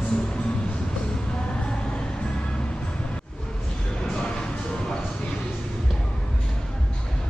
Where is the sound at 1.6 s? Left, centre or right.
Left.